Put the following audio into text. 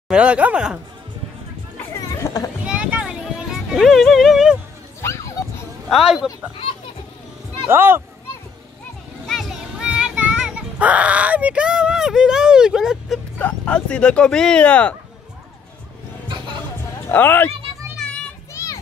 Mira la cámara. Mira la cámara, mira la cámara. Mira, mira, mira, mira. ¡Ay, puta! ¡No! Dale, muerda. ¡Ay, mi cámara! ¡Mira! Así no es comida. ¡Ay!